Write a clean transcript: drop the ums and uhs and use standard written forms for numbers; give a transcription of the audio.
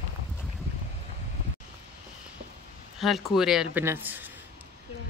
ها الكوري البنات.